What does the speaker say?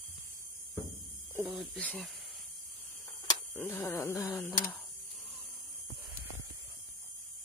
ବହୁତ ବେଶୀ ଅନ୍ଧାର, ଅନ୍ଧାର, ଅନ୍ଧାର।